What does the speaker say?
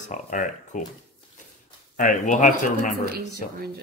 All right, cool. All right, we'll have to remember. Ancient oranges.